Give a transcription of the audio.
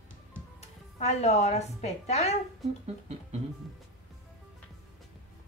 Allora, aspetta, eh.